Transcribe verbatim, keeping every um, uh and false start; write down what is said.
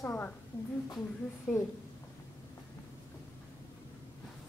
cent vingt. Du coup, je fais.